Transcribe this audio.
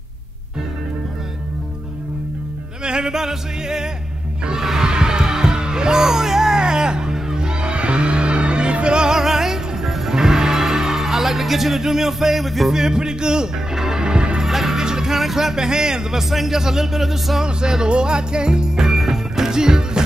All right. Let me have everybody say yeah. Oh yeah. You feel all right? I'd like to get you to do me a favor if you feel pretty good. I'd like to get you to kind of clap your hands if I sing just a little bit of this song that says, oh, I came to Jesus.